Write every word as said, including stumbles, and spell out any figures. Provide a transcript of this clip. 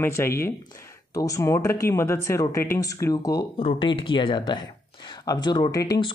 हमें चाहिए, तो उस मोटर की मदद से रोटेटिंग स्क्रू को रोटेट किया जाता है। अब जो रोटेटिंग।